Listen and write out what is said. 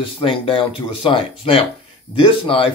This thing down to a science. Now, this knife